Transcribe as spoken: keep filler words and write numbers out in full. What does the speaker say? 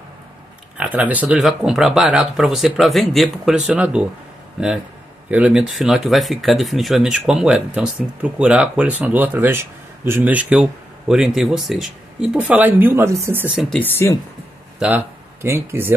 Atravessador, ele vai comprar barato para você, para vender para o colecionador, né? Que é o elemento final que vai ficar definitivamente com a moeda. Então você tem que procurar colecionador através dos meios que eu orientei vocês. E por falar em mil novecentos e sessenta e cinco, tá? Quem quiser